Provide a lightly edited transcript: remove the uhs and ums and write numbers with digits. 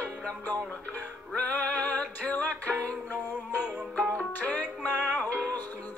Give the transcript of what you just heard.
I'm gonna ride till I can't no more. I'm gonna take my horse to